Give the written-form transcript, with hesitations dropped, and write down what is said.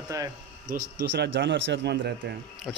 है, दूसरा जानवर सेहतमंद रहते हैं।